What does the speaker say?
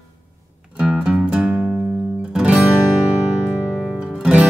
(no speech)